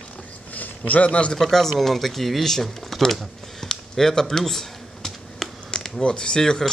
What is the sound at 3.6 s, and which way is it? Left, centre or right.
Computer keyboard, centre.